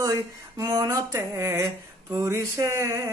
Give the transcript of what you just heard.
মনতে পৰিছে।